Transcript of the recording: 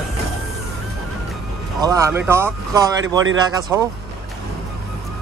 अब हामी टक्क अगाडि बढिरहेका छौँ।